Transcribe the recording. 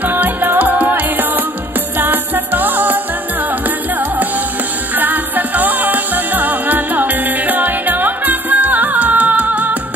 ลอยลอยลงจากสกลเมืองนองลงจากสกลเมืองนองลงลอยน้องระทอง